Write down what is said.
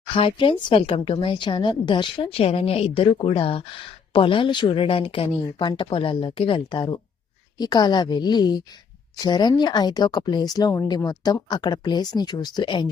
Hi friends, welcome to my channel. Darshan, Saranya ఇద్దరూ కూడా పొలాలు చూడడానికని పంట పొలాల్లోకి వెళ్తారు. ఇక అలా వెళ్ళి శరణ్య అయితే ఒక ప్లేస్లో ఉండి మొత్తం అక్కడ ప్లేస్ని చూస్తూ.